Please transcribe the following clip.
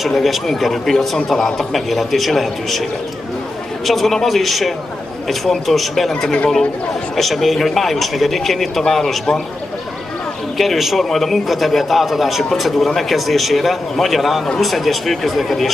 Elsődleges munkaerőpiacon találtak megélhetési lehetőséget. És azt gondolom, az is egy fontos bejelenteni való esemény, hogy május 4-én itt a városban kerül sor majd a munkaterület átadási procedúra megkezdésére, magyarán a 21-es főközlekedési.